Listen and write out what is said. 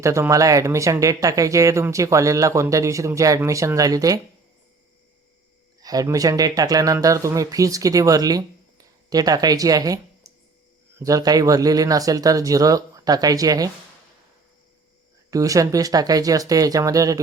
तर तुम्हाला admission date टाकायची आहे तुमची, कॉलेजला कोणत्या दिवशी तुमची ॲडमिशन झाली ते. ॲडमिशन डेट टाकल्यानंतर तुम्ही फीज किती भरली ते टाकायची आहे. जर काही भरलेली नसेल तर झिरो टाकायची आहे. ट्युशन फीस टाकायची असते याच्यामध्ये.